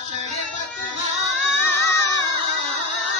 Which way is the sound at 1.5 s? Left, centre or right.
Centre.